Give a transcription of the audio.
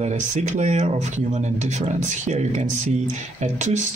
A thick layer of human indifference. Here you can see a two